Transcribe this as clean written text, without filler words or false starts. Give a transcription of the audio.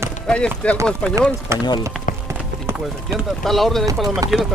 Trae algo de español. Español. Y pues aquí anda, está la orden ahí para las maquilas.